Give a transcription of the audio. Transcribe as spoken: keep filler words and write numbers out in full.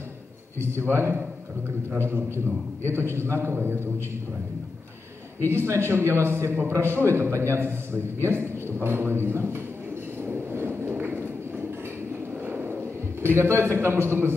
Фестиваль короткометражного кино. И это очень знаково, и это очень правильно. Единственное, о чем я вас всех попрошу, это подняться со своих мест, чтобы вам было видно. Приготовиться к тому, что мы